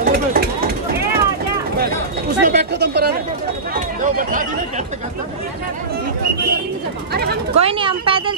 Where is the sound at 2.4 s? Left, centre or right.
Right.